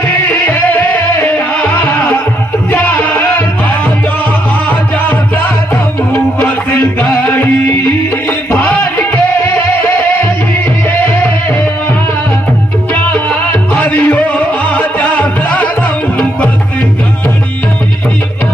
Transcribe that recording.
लिए आजा आजा आजा सनम बस घड़ी भर के लिए। अरे ओ आजा सनम बस घड़ी।